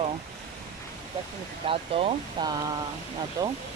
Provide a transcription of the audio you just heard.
Πέφτουν εκεί κάτω, να το.